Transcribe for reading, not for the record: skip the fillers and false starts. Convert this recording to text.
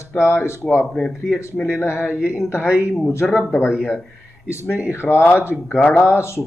इसको आपने 3x में लेना है। ये इंतहाई मुजर्रब दवाई है। इसमें इखराज गाढ़ा।